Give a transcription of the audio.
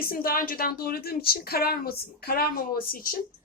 Daha önceden doğradığım için kararmaması için.